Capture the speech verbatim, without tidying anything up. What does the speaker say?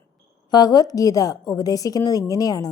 ഭഗവത്ഗീത ഉപദേശിക്കുന്നത് ഇങ്ങനെയാണ്.